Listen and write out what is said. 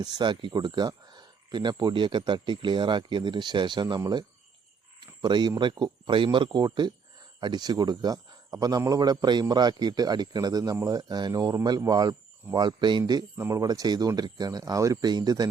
മിസ്സാക്കി കൊടുക്കുക. പിന്നെ പൊടിയൊക്കെ തട്ടി ക്ലിയർ ആക്കിയതിന് ശേഷം നമ്മൾ പ്രൈമർ കോട്ട് അടിച്ച് കൊടുക്കുക. അപ്പോൾ നമ്മളിവിടെ പ്രൈമറാക്കിയിട്ട് അടിക്കണത് നമ്മൾ നോർമൽ വാൾ പെയിൻറ്റ് നമ്മളിവിടെ ചെയ്തുകൊണ്ടിരിക്കുകയാണ്. ആ ഒരു പെയിൻറ്റ്.